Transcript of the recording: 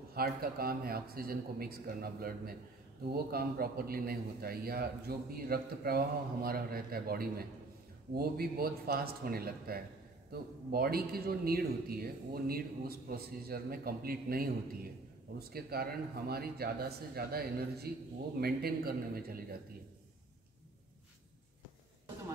Heart का काम है ऑक्सीजन को मिक्स करना ब्लड में, तो वो काम प्रॉपरली नहीं होता है, या जो भी रक्त प्रवाह हमारा रहता है बॉडी में वो भी बहुत फास्ट होने लगता है। तो बॉडी की जो नीड होती है वो नीड उस प्रोसीजर में कंप्लीट नहीं होती है और उसके कारण हमारी ज़्यादा से ज़्यादा एनर्जी वो मेंटेन करने में चली जाती है।